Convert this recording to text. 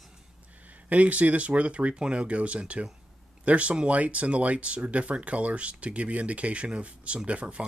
And you can see this is where the 3.0 goes into. There's some lights, and the lights are different colors to give you indication of some different functions.